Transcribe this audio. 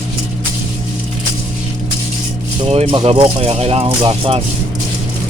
So, ay magabok kaya kailangan hugasan.